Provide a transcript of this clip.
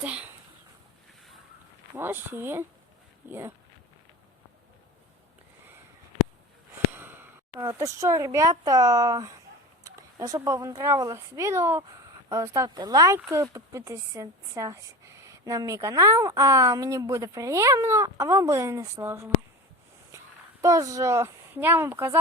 Ось є. Є. То що, ребята, якщо понравилось відео, ставте лайк, підписуйтесь на мій канал, а мені буде приємно, а вам буде не сложно. Тож я вам показав.